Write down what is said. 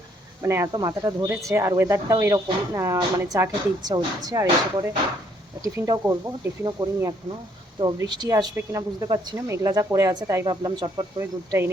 মানে এত মাথাটা ধরেছে, আর ওয়েদারটাও এরকম, মানে চা খেতে ইচ্ছা হচ্ছে। আর এসে পরে টিফিনটাও করবো, টিফিনও করিনি এখনও। তো বৃষ্টি আসবে কিনা বুঝতে পারছি না, মেঘলা যা করে আছে, তাই ভাবলাম চটপট করে দুধটা এনে।